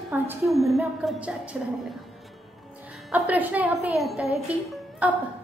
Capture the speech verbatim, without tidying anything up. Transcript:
पाँच की उम्र में आपका बच्चा अच्छा रहने लगा। अब प्रश्न यहाँ पे आता है कि अब।